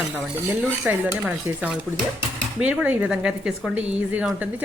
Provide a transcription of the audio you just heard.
అందామండి. నెల్లూరు స్టైల్లోనే మనం చేసాము ఇప్పుడు. మీరు కూడా ఈ విధంగా అయితే చేసుకోండి, ఈజీగా ఉంటుంది.